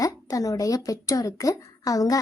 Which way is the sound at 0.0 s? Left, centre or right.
Left.